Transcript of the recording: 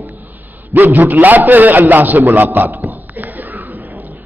जो झुटलाते हैं अल्लाह से मुलाकात को।